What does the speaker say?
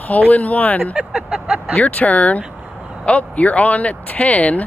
Hole in one. Your turn. Oh, you're on 10.